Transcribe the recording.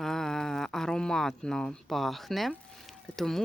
ароматно пахне. Тому